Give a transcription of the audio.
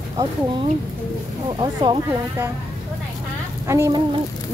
เอาถุง เอาสองถุงจ้ะ ตัวไหนคะ อันนี้มัน